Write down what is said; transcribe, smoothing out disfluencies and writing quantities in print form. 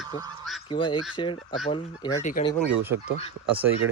किंवा एक शेड आपण ह्या ठिकाणी पण घेऊ शकतो असं इकडे.